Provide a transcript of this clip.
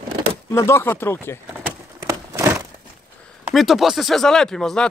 Na dohvat ruke. Mi to posle sve zalepimo, znate.